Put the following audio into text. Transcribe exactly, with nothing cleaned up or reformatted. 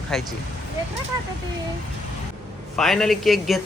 खायची. लेकरं खाते ते. फायनली केक घेत.